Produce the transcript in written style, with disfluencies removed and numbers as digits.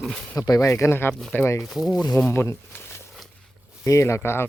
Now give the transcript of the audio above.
เอาไปไว้กันนะครับ ไปไว้พูนห่มพุ่น นี่เราก็เอา